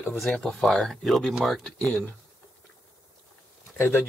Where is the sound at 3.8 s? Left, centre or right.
Left.